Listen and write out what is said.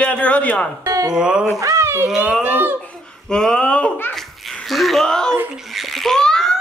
You have your hoodie on. Whoa. Whoa. Whoa. Whoa.